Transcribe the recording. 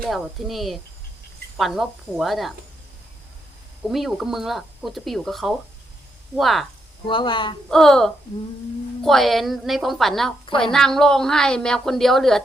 แล้วที่นี่ฝันว่าผัวเนี่ยกูไม่อยู่กับมึงละกูจะไปอยู่กับเขาว่า ผัวว่า เออ อืม ข่อยในความฝันนะข่อยนั่งร้องไห้แมวคนเดียวเหลือ